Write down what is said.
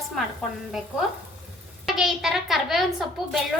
ಮಾಡ್ಕೊಳ್ಬೇಕು. ಹಾಗೆ ಈ ಥರ ಕರ್ಬೇವಿನ ಸೊಪ್ಪು, ಬೆಳ್ಳುಳ್ಳಿ.